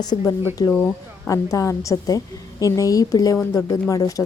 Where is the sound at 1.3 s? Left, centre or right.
Left.